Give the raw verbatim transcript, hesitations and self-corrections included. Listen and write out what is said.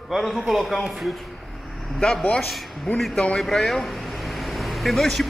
Agora nós vamos colocar um filtro da Bosch, bonitão aí pra ela. Tem dois tipos.